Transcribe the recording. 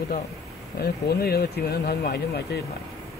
不到。反正国内的话，基本上他买就买这一台。